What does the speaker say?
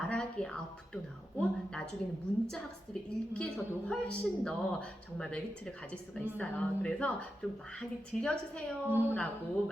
말하기의 아웃풋도 나오고 나중에는 문자 학습의 읽기에서도 훨씬 더 정말 메리트를 가질 수가 있어요. 그래서 좀 많이 들려주세요라고.